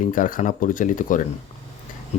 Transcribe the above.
কারখানা পরিচালিত করেন।